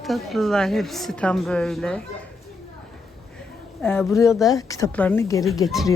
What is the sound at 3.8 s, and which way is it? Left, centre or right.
Speech, centre.